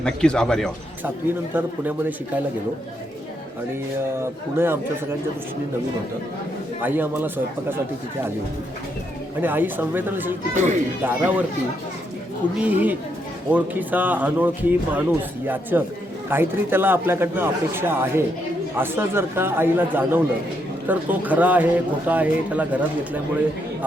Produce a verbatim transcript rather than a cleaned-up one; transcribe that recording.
नक्कीच आभारी आहोत. सातवीनंतर पुण्यामध्ये शिकायला गेलो आणि अ, पुणे आमच्या सगळ्यांच्या दृष्टीने नवीन होतं. आई आम्हाला स्वयंपाकासाठी तिथे आली होती आणि आई संवेदनशील किती होती, दारावरती कुणीही ओळखीचा अनोळखी माणूस, याचक, काहीतरी त्याला आपल्याकडनं अपेक्षा आहे असं जर का आईला जाणवलं तर तो खरा आहे, खोटा आहे, त्याला घरात घेतल्यामुळे.